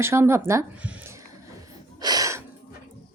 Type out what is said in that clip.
সম্ভব না।